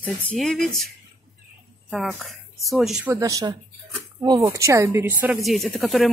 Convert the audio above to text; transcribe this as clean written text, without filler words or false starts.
9. Так, Соджич, вот Даша. Во-во, к чаю бери, 49. Это которые